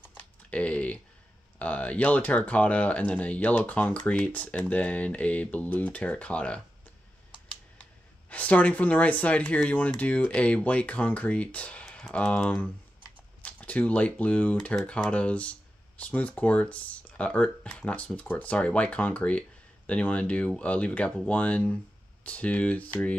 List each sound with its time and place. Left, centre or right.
0.0 s typing: left
1.6 s speech: centre
8.3 s speech: left